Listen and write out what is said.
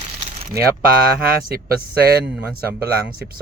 เนื้อปลา 50%มันสำปะหลัง